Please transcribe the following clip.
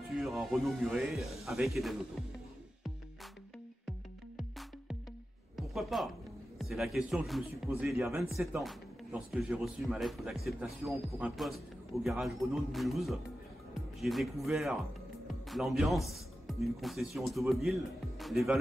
Renault Muret avec Eden Auto. Pourquoi pas? C'est la question que je me suis posée il y a 27 ans lorsque j'ai reçu ma lettre d'acceptation pour un poste au garage Renault de Mulhouse. J'y ai découvert l'ambiance d'une concession automobile, les valeurs.